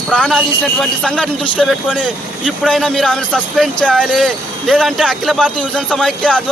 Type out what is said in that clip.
ప్రాణాలు తీసినటువంటి సంఘటన దృష్టిలో పెట్టుకొని ఇప్పుడైనా మీరు ఆమెను సస్పెండ్ చేయాలి. లేదంటే అఖిల భారత యువజన సమాఖ్య.